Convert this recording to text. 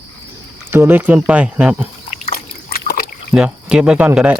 ตัวเล็กเกินไปนะครับ เดี๋ยวเก็บไว้ก่อนก็ได้